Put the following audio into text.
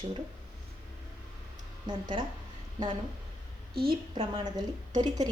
ಚೂರು. ನಂತರ ನಾನು ಈ ಪ್ರಮಾಣದಲ್ಲಿ ತರಿ ತರಿ.